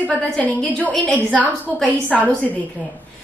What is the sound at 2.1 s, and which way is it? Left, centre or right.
Speech, centre.